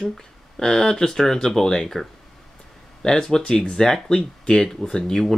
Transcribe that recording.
Just turns a boat anchor. That is what he exactly did with the new